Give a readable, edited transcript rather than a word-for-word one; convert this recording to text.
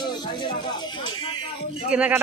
কেনাকাটা।